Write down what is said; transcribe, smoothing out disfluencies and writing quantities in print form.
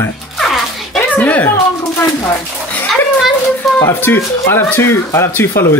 Yeah. Yeah. Follow Uncle Franco. Everyone who follows I'll have two followers.